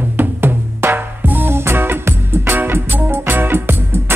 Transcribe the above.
(no speech)